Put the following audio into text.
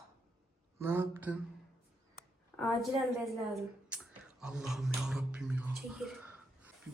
Ne yaptın? Acilen bez lazım. Allah'ım ya Rabbim ya. Çekil.